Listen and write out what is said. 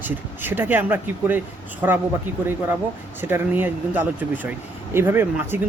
সেটাকে আমরা কি করে সরাবো বা কী করে করাবো সেটা নিয়ে কিন্তু আলোচ্য বিষয়। এইভাবে মাছি কিন্তু।